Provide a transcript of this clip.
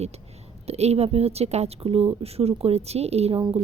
তো এইভাবে হচ্ছে কাজগুলো শুরু করেছি এই রঙগুলো।